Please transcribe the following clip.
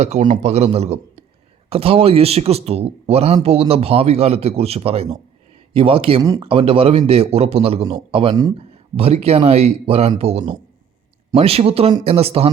തക്കവണ്ണം പകരം നൽകും. കർത്താവായ യേശുക്രിസ്തു വരാൻ പോകുന്ന ഭാവി കാലത്തെക്കുറിച്ച് പറയുന്നു. ഈ വാക്യം അവന്റെ വരവിന്റെ ഉറപ്പ് നൽകുന്നു. അവൻ ഭരിക്കാനായി വരാൻ പോകുന്നു. മനുഷ്യപുത്രൻ എന്ന സ്ഥാനം.